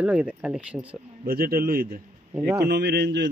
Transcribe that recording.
ಇದೆ ಕಲೆಕ್ಷನ್ಸು. ಬಜೆಟಲ್ಲೂ ಇದೆ, economy range.